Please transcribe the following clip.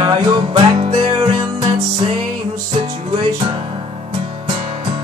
Now you're back there in that same situation.